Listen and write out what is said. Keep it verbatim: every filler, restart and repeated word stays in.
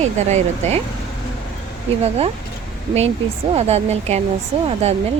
ಈ ಥರ ಇರುತ್ತೆ. ಇವಾಗ ಮೇನ್ ಪೀಸು, ಅದಾದಮೇಲೆ ಕ್ಯಾನ್ವಾಸು, ಅದಾದಮೇಲೆ.